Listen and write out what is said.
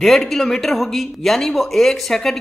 1.5 kilometre होगी, यानी वो एक सेकंड।